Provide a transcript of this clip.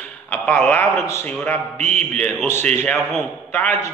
A palavra do Senhor, a Bíblia, ou seja, é a vontade.